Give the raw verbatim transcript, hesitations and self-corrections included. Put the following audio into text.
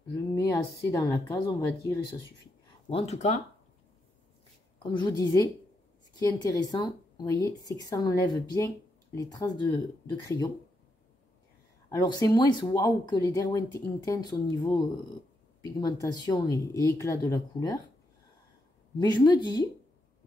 Je mets assez dans la case, on va dire, et ça suffit. Ou en tout cas, comme je vous disais, ce qui est intéressant, vous voyez, c'est que ça enlève bien les traces de, de crayon. Alors, c'est moins waouh que les Derwent Inktense au niveau euh, pigmentation et, et éclat de la couleur. Mais je me dis,